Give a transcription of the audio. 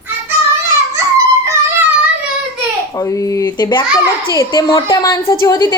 ते बॅक कलरचे, ते मोठ्या माणसाची होती. ते.